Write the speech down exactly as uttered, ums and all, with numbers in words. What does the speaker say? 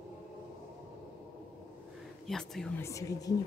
Я стою на середине.